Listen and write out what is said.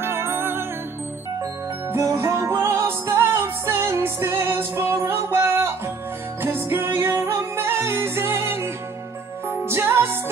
The whole world stops and stares for a while. 'Cause girl, you're amazing. Just